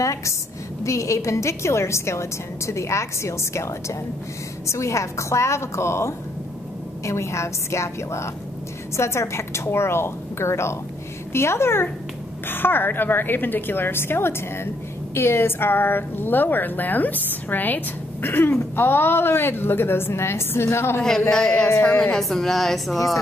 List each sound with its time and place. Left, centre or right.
0.0 s a woman's voice: left
4.6 s a woman's voice: left
7.1 s a woman's voice: left
12.4 s a woman's voice: left
21.3 s a woman's voice: centre